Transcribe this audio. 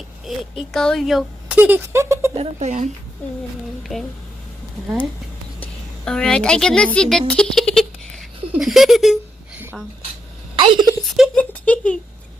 Ikaw yung teeth. Meron pa yan. Okay. Alright. Alright, I cannot see the teeth. Buang. I see the teeth.